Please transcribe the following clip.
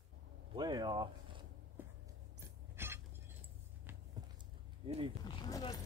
Way off. You sure that's